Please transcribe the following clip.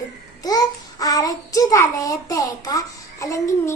എടുത്ത് അരച്ച് തലയെ തേക്കാം, അല്ലെങ്കിൽ.